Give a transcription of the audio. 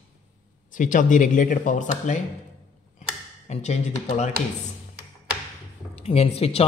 Switch off the regulated power supply and change the polarities. Again switch on.